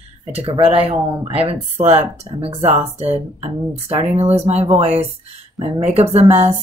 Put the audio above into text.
I took a red eye home. I haven't slept. I'm exhausted. I'm starting to lose my voice. My makeup's a mess.